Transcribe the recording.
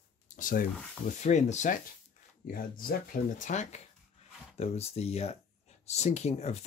So there were three in the set. You had Zeppelin Attack. There was the sinking of